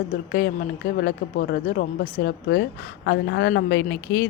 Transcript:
துர்க்கை அம்மனுக்கு விளக்கு போடுறது ரொம்ப சிறப்பு. அதனால் நம்ம இன்றைக்கி.